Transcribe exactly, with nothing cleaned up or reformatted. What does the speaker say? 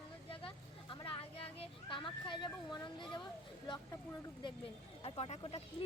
সুন্দর জায়গা। আমরা আগে আগে কামাখ্যায় যাবো, উমানন্দে যাবো। ব্লগটা পুরোটুকু দেখবেন। আর কটা কটা ক্লিপ।